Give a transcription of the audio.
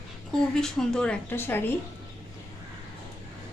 খুবই সুন্দর একটা শাড়ি।